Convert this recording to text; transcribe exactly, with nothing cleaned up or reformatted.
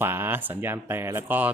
ฝาสัญญาณแตรแล้วก็